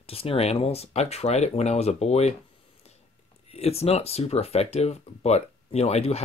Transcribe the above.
To snare animals. I've tried it when I was a boy. It's not super effective, but I do